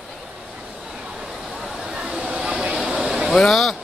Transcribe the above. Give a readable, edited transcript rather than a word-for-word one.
去啦。